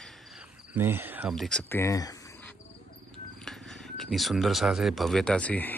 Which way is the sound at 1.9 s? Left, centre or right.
Left.